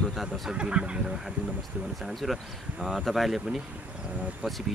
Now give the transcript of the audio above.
श्रोता दर्शकवृन्दमा मेरो हार्दिक नमस्ते भन्न चाहन्छु र तपाईँहरूले पनि पछि।